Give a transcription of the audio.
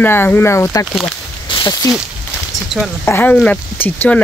Una otaku así. Chichona. Ajá, una chichona.